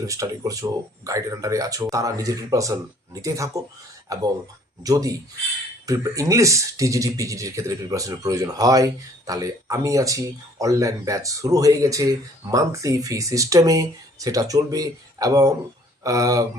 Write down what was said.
Study করছো, গাইডের আন্ডারে আছো, তারা নিজের প্রিপারেশন নিতে থাকো। এবং যদি ইংলিশ টিজিটি পিজিটির ক্ষেত্রে প্রিপারেশনের প্রয়োজন হয়, তাহলে আমি আছি। অনলাইন ব্যাচ শুরু হয়ে গেছে, মান্থলি ফি সিস্টেমে সেটা চলবে এবং।